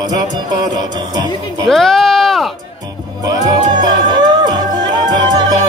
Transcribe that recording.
Yeah!